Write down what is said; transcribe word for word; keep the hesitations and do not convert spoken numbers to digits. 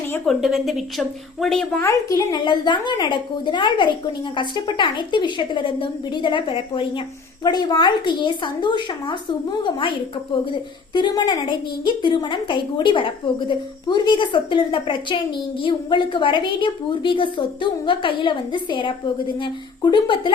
கொண்டு வந்து விட்டுரும். உங்களுடைய வாழ்க்கையில நல்லதுதாங்க நடக்கும். இது நாள் வரைக்கும் நீங்க கஷ்டப்பட்ட அனைத்து விஷயத்துல இருந்தும் விடுதலை பெற போறீங்க. உங்களுடைய வாழ்க்கையே சந்தோஷமா சுமூகமா இருக்க போகுது. திருமண நடை நீங்கி திருமணம் கைகூடி வரப்போகுது. பூர்வீக சொத்துல இருந்த பிரச்சனை நீங்கி உங்களுக்கு வரவேண்டிய பூர்வீக சொத்து உங்க கையில வந்து சேரப்போகுதுங்க. குடும்பத்துல.